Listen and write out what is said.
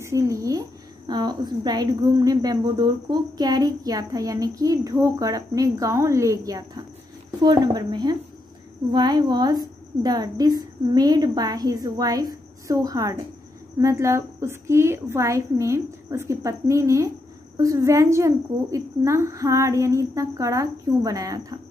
इसीलिए उस bride groom ने बैम्बू डोर को कैरी किया था, यानी कि ढोकर अपने गांव ले गया था। 4 नंबर में है, why was the dish made by his wife so hard? मतलब उसकी वाइफ ने, उसकी पत्नी ने उस व्यंजन को इतना हार्ड यानी इतना कड़ा क्यों बनाया था?